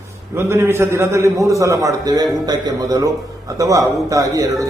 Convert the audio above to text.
ಒಂದು ನಿಮಿಷ ದಿನದಲ್ಲಿ 3 ಸಲ ಮಾಡ್ತೇವೆ, ಊಟಕ್ಕೆ ಮೊದಲು ಅಥವಾ ಊಟ ಆಗಿ 2.